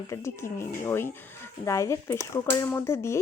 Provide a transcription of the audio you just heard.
টাড্ডি কিনিনি, ওই direct pressure কুকারের মধ্যে দিয়ে।